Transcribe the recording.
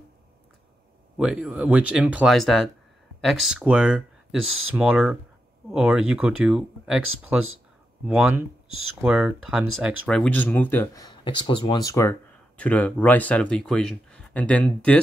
Wait, which implies that x squared is smaller or equal to x plus 1 squared times x, right? We just move the x plus 1 squared to the right side of the equation. And then this